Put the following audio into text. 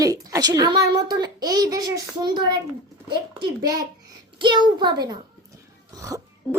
আসলে আমার মতন এই দেশের সুন্দর একটি ব্যাগ কেউ পাবে না।